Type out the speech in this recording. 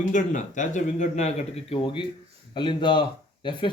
ತ್ಯಾಜ್ಯ ವಿಂಗಡಣಾ ಘಟಕಕ್ಕೆ ಹೋಗಿ ಅಲ್ಲಿಂದ.